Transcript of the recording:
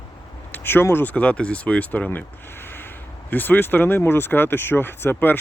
Що можу сказати зі своєї сторони? Зі своєї сторони можу сказати, що це перша.